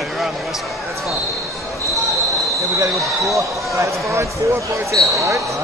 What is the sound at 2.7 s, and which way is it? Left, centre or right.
Speech, right.